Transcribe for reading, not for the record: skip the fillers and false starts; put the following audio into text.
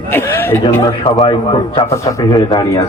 এই জন্য সবাই খুব চাপাচাপি হয়ে দাঁড়িয়ে আছে।